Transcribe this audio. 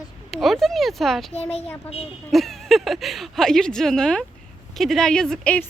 Orada mı yatar? Yemek yapalım. Hayır canım. Kediler yazık ev.